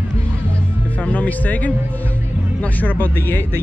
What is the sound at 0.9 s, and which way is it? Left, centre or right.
Speech, left.